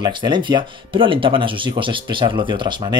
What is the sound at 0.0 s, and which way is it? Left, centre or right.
Speech, centre.